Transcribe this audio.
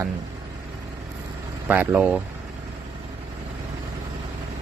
ณ 8 โล